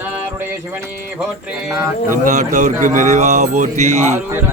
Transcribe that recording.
சிவனே போற்றி. எந்நாட்டவர்க்கும் இறைவா போற்றி.